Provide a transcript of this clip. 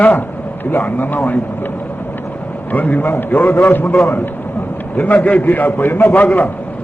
இல்ல அண்ணன் தான் வாங்கி கொடுத்தாங்க. விளங்குங்களா? எவ்வளவு கிராஸ் பண்றாங்க? என்ன கேட்க அப்ப என்ன பாக்கலாம்?